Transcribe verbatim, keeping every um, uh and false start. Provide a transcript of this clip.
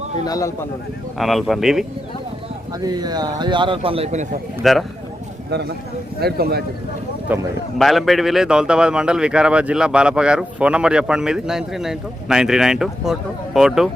ఈ నాలుగు నాలుగు పనులు ఉన్నాయి. నాలుగు పండ్లు. ఇవి? అవి అవి ఆరు ఆరు పనులు అయిపోయినాయి సార్. ధర? ధరనా రేట్ తొంభై ఐదు. తొంభై. బాలంపేట విలేజ్, దౌలతాబాద్ మండల్, వికారాబాద్ జిల్లా. బాలప్ప గారు, ఫోన్ నెంబర్ చెప్పండి మీది. Nine three nine two. Nine three nine two. Four two. Four two.